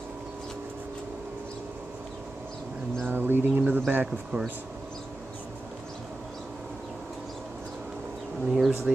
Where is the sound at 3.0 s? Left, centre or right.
Right.